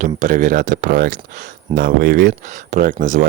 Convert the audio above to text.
Будемо перевіряти проект на вивід. Проект називається.